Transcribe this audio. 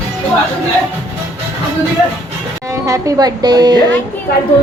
Happy birthday.